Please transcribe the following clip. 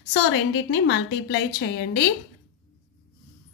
So రెండింటిని multiply చేయండి.